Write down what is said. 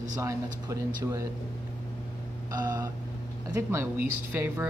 Design that's put into it. I think my least favorite.